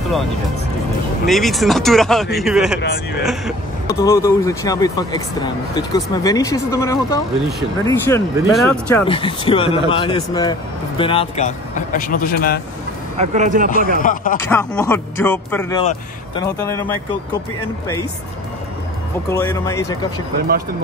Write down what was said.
Naturální věc. Nejvíc naturální věc. Tohle to už začíná být fakt extrém. Teďko jsme v Venetian, se to jmenuje hotel? Venetian. Venetian, Benátčan. Ty vole, normálně jsme v Benátkách. Až na to, že ne. Akorát, že na plakát. Kámo, do prdele. Ten hotel je jenom jako copy and paste. Okolo je jenom i řeka, všechno. Tady máš ten.